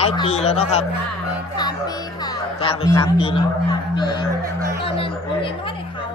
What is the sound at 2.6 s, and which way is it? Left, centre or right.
A woman's voice, centre.